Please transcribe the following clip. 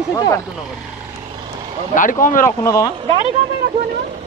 ଗାଡ଼ି କ'ଣ ପାଇଁ ରଖୁନ ତମେ? ଗାଡ଼ି କ'ଣ ପାଇଁ ରଖିବନି?